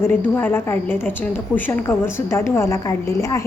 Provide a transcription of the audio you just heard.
वगैरे धुवायला काढले, त्याच्यानंतर कुशन कवरसुद्धा धुवायला काढलेले आहे.